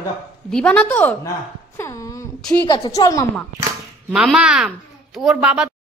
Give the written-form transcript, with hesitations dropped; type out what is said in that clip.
দিবা না তো? না। ঠিক আছে, চল মাম্মা। মামা, তোর বাবা।